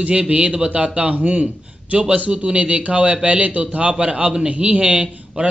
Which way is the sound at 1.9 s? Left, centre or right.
Right.